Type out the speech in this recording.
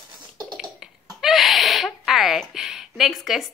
Alright, next question.